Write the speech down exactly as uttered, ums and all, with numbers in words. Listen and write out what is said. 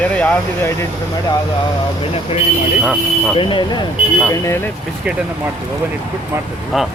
ಬೇರೆ ಯಾರ್ದಿದೆ ಐಡೆಂಟಿಫೈ ಮಾಡಿ ಆ- ಆ- ಆ ಬೆಣ್ಣೆ ಖರೀದಿ ಮಾಡಿ ಹಾಂ, ಹಾಂ. ಬೆಣ್ಣೆಯಲ್ಲಿ ಈ ಬೆಣ್ಣೆಯಲ್ಲಿ ಬಿಸ್ಕೆಟ್ ಅನ್ನು ಮಾಡ್ತೀವಿ, ಓವನ್ ಇಟ್ಬಿಟ್ಟು ಮಾಡ್ತೀವಿ. ಹಾಂ.